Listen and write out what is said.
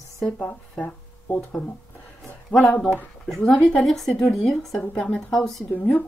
Sait pas faire autrement. Voilà, donc je vous invite à lire ces deux livres, ça vous permettra aussi de mieux